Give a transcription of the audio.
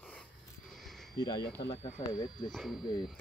Mira, allá está la casa de Beth, de.